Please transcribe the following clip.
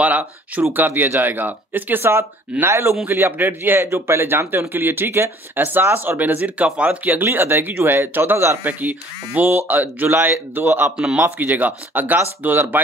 दोबारा शुरू कर दिया जाएगा। इसके साथ नए लोगों के लिए अपडेट ये है, जो पहले जानते हैं उनके लिए ठीक है, एहसास और बेनज़ीर कफ़ालत की अगली अदायगी जो है 14,000 रुपये की, वो जुलाई दो अपना माफ़ कीजिएगा अगस्त 2022।